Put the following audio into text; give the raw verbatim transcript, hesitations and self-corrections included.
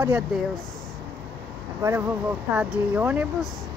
Glória a Deus. Agora eu vou voltar de ônibus.